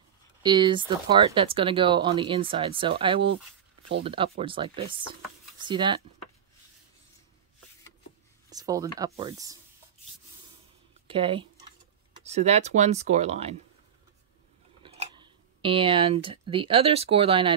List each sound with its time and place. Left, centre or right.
0.4 s speech: centre
8.5 s a sound: centre
9.0 s speech: centre
11.1 s speech: centre
14.8 s speech: centre